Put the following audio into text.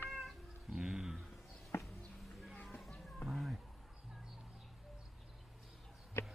Mai.